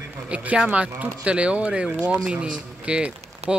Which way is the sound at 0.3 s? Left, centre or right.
Right.